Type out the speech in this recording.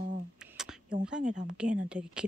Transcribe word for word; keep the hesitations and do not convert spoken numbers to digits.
영상에 담기에는 되게 길.